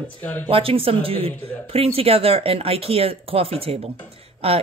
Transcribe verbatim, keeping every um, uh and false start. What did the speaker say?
Watching some dude putting together an IKEA coffee table. Uh,